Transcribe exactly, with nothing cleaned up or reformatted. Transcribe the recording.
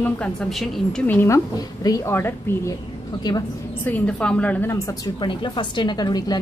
Consumption into minimum reorder period, ஓகேவா? So இந்த ஃபார்முலாலேருந்து நம்ம சப்ஸ்டியூட் பண்ணிக்கலாம். ஃபர்ஸ்ட் என்ன கண்டுபிடிக்கலாம்?